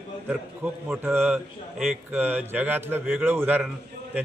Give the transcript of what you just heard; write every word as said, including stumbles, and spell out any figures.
तर खूप मोठं एक जगातलं वेगळं उदाहरण.